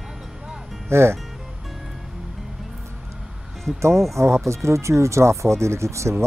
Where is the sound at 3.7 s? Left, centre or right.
Right.